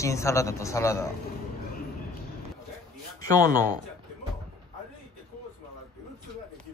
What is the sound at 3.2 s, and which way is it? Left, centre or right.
Speech, centre.